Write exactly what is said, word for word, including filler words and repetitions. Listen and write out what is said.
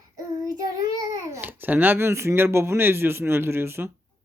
Sen ne yapıyorsun? Sünger Bob'unu eziyorsun, öldürüyorsun.